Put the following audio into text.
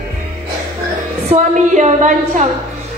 Suami yang rancang.